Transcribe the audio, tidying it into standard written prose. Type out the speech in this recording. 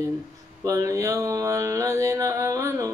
فاليوم الذين آمنوا.